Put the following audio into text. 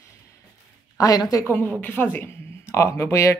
Aí não tem como o que fazer. Ó, meu banheiro.